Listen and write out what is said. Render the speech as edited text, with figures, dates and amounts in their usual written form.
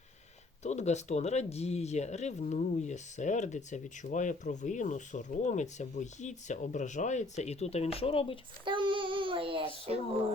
Тут Гастон радіє, ревнує, сердиться, відчуває провину, соромиться, боїться, ображається. І тут він що робить? Сумує. Сумує.